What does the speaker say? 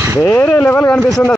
వేరే లెవెల్ కనిపిస్తుంది.